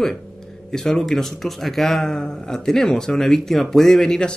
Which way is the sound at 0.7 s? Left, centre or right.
Centre.